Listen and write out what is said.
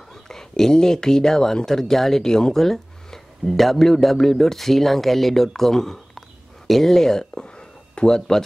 එල්ලේ ක්‍රීඩාව අන්තර්ජාලයට යොමු කළ www.srilankala.com එල්ලය පුවත්පත.